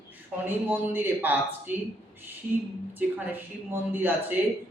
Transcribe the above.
শনি মন্দিরে 5টি, শিব যেখানে শিব মন্দির আছে।